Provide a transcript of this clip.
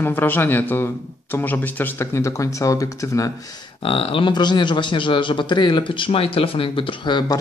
Mam wrażenie, to może być też tak nie do końca obiektywne, ale mam wrażenie, że właśnie, że baterię lepiej trzyma i telefon jakby trochę